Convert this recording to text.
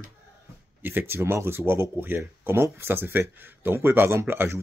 effectivement recevoir vos courriels. Comment ça se fait? Donc, vous pouvez par exemple ajouter